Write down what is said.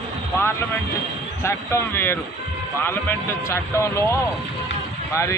Parliament చట్టం వేరు. Parliament చట్టంలో మరి.